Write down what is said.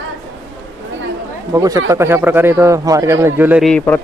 बघू शकता कशा प्रकारे इथं मार्केटमध्ये ज्वेलरी परत.